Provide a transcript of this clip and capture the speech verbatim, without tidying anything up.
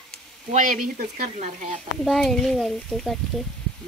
पोळ्या बी इथंच करणार आहे आता. बाहेर निघाली ते काटके.